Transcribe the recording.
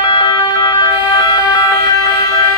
(no speech)